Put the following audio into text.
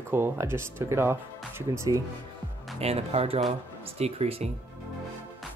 Cool. I just took it off, as you can see, and the power draw is decreasing.